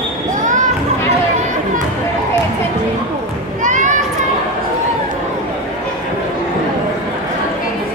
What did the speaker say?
Tyler, pay attention.